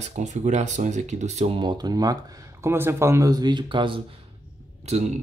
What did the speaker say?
As configurações aqui do seu Moto One Macro. Como eu sempre falo nos meus vídeos, caso